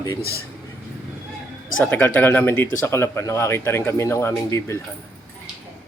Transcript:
Province. Sa tagal-tagal namin dito sa Calapan, nakakita rin kami ng aming bibilhan.